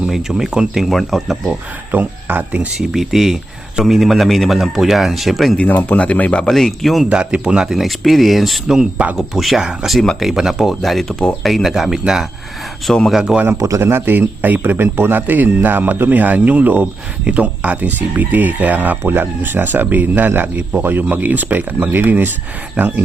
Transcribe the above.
Medyo may konting worn out na po itong ating CVT. So minimal na minimal lang po yan. Siyempre hindi naman po natin maibabalik yung dati po natin na experience nung bago po siya kasi magkaiba na po dahil ito po ay nagamit na. So magagawa lang po talaga natin ay prevent po natin na madumihan yung loob nitong ating CVT. Kaya nga po lagi yung sinasabi na lagi po kayo mag-inspect at maglilinis ng